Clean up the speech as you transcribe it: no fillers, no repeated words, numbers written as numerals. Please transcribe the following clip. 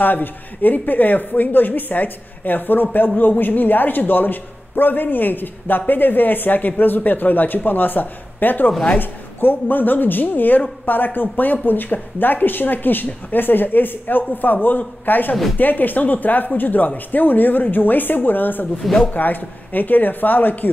Ele foi em 2007, foram pegos alguns milhares de dólares provenientes da PDVSA, que é a empresa do petróleo lá, tipo a nossa Petrobras, mandando dinheiro para a campanha política da Cristina Kirchner. Ou seja, esse é o famoso Caixa 2. Tem a questão do tráfico de drogas. Tem um livro de um ex-segurança do Fidel Castro, em que ele fala que